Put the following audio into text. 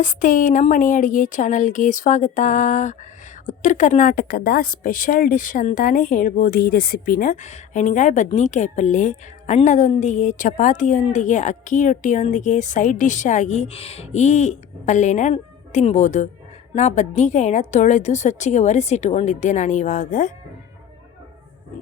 ನಮಸ್ತೆ, ನಮ್ಮ ಮನೆ ಅಡುಗೆ ಚಾನಲ್ಗೆ ಸ್ವಾಗತ. ಉತ್ತರ ಕರ್ನಾಟಕದ ಸ್ಪೆಷಲ್ ಡಿಶ್ ಅಂತಾನೆ ಹೇಳ್ಬೋದು ಈ ರೆಸಿಪಿನ. ಎಣ್ಗಾಯಿ ಬದ್ನಿಕಾಯಿ ಪಲ್ಯ ಅನ್ನದೊಂದಿಗೆ, ಚಪಾತಿಯೊಂದಿಗೆ, ಅಕ್ಕಿ ರೊಟ್ಟಿಯೊಂದಿಗೆ ಸೈಡ್ ಡಿಶ್ ಆಗಿ ಈ ಪಲ್ಯನ ತಿನ್ಬೋದು. ನಾ ಬದ್ನಿಕಾಯಿನ ತೊಳೆದು ಸ್ವಚ್ಛಗೆ ಒರೆಸಿಟ್ಟುಕೊಂಡಿದ್ದೆ ನಾನು ಇವಾಗ.